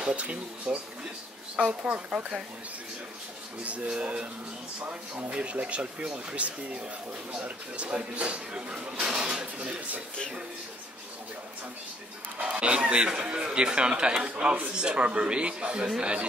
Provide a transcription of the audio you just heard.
Poitrine, pork. Oh, pork, okay. With no, here like chalpure, crispy of with asparagus. Bon appétit. Made with different type of strawberry. This